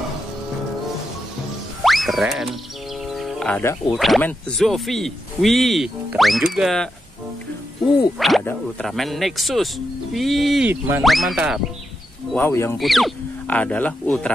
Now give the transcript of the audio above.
Keren. Ada Ultraman Zoffy. Wih, keren juga. Ada Ultraman Nexus. Wih, mantap mantap. Wow, yang putih adalah Ultraman.